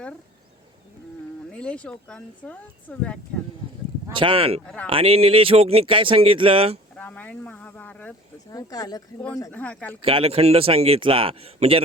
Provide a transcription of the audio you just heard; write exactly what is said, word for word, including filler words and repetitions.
अं, निलेश ओकांचंच व्याख्यान झालं. छान. आणि निलेश ओकनी काय सांगितलं? रामायण, महाभारत. कालखंड. कोण- हा, काल कालखंड सांगितला म्हणजे.